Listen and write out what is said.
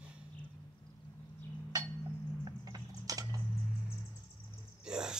Yes.